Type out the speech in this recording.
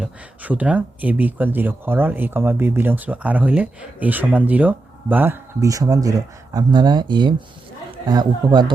সুতরাং a b equal 0 for all a comma b belongs to R হইলে এ সমান 0 বা বি সমান 0। আপনারা এ উপপাদ্য।